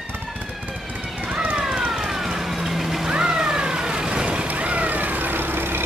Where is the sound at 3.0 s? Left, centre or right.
Right.